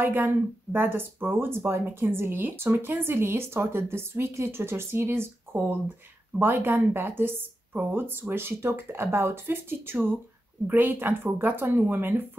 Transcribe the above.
Bygone Badass Broads by Makenzie Leigh. So Makenzie Leigh started this weekly Twitter series called Bygone Badass Broads, where she talked about 52 great and forgotten women